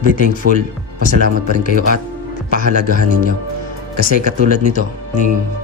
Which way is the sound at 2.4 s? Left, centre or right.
Left.